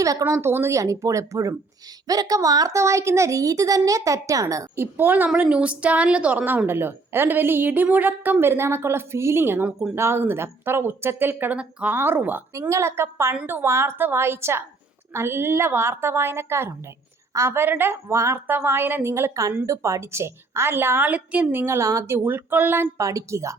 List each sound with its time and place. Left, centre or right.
0.0 s a woman's voice: right
4.8 s a woman's voice: right
12.5 s a woman's voice: right
23.0 s a woman's voice: right